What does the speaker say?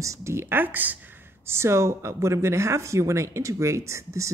dx. So what I'm going to have here when I integrate, this